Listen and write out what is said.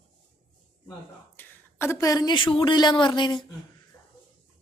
അത് പെറിഞ്ഞ ഷൂടില്ല എന്ന് പറഞ്ഞേന്.